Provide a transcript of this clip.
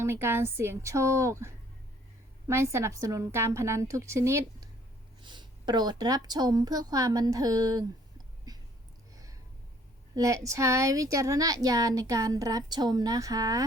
ในการเสี่ยงโชค ไม่สนับสนุนการพนันทุกชนิด โปรดรับชมเพื่อความบันเทิง และใช้วิจารณญาณในการรับชมนะคะ